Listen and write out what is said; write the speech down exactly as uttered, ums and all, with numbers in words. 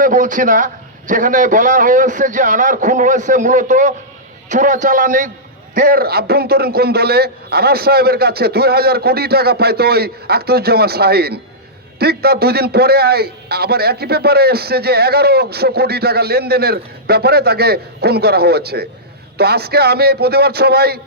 বলছি না, যেখানে বলা হয়েছে যে আনার খুন হয়েছে মূলত চোরাচালানিদের আভ্যন্তরীণ কোন দলে আনার সাহেবের কাছে দুই হাজার কোটি টাকা পাইতো ওই আখতারুজ্জামান শাহীন। ঠিক তার দুই দিন পরে আবার একই পেপারে এসছে যে এগারোশো কোটি টাকা লেনদেনের ব্যাপারে তাকে খুন করা হয়েছে। তো আজকে আমি এই প্রতিবাদ সভায়।